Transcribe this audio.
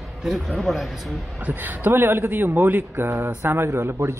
धेरै कुराहरू बढाएका छौँ। तपाईँले अलिकति यो मौलिक सामग्रीहरूलाई बढी।